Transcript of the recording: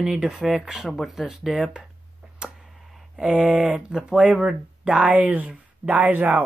Need to fix with this dip. And the flavor dies out.